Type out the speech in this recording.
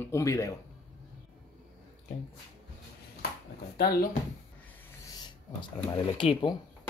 Un video. Okay. Voy a conectarlo. Vamos a armar el equipo.